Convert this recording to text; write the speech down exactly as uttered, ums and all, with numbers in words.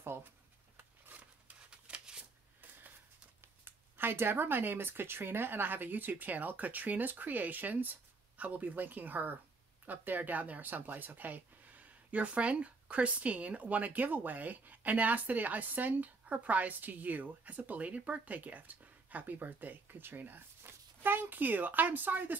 Hi, Deborah. My name is Katrina, and I have a YouTube channel, Katrina's Creations. I will be linking her up there, down there, someplace, okay? Your friend, Christine, won a giveaway and asked that I send her prize to you as a belated birthday gift. Happy birthday, Katrina. Thank you. I'm sorry this